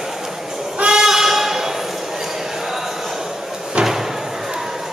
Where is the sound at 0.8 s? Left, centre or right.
Centre.